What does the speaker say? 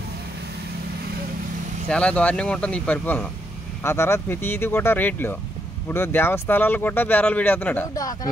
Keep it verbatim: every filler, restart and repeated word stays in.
చాలా దారుణంగా ఉంటుంది ఈ పరిపాలన. ఆ తర్వాత ప్రతిదీ కూడా రేట్లు. ఇప్పుడు దేవస్థానాలు కూడా బేరాలు పెడేస్తున్నాడు.